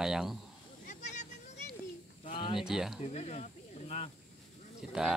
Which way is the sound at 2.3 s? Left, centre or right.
Left.